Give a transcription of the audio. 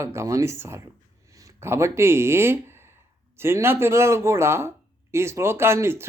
గమనిస్తారు. కాబట్టి చిన్నపిల్లలు కూడా ఈ శ్లోకాన్ని.